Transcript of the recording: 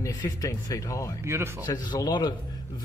They're 15 feet high. Beautiful. So there's a lot of